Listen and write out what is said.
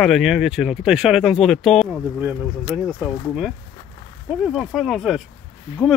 Nie? Wiecie, no tutaj szare, tam złote. To no, deblujemy urządzenie, zostało gumy. Powiem wam fajną rzecz. Gumy.